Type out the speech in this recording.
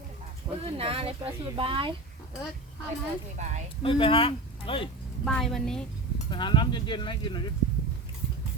ปื้นนะอะไรประสูตรบาย เอิร์ธเข้ามา เฮ้ยไปหาเฮ้ย บายวันนี้ ไปหาน้ำเย็นๆไหมกินหน่อยดิ